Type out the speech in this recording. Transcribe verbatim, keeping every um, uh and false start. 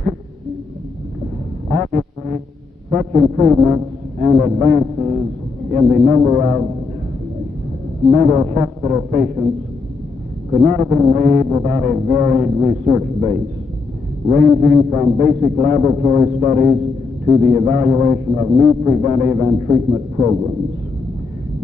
Obviously, such improvements and advances in the number of mental hospital patients could not have been made without a varied research base, ranging from basic laboratory studies to the evaluation of new preventive and treatment programs.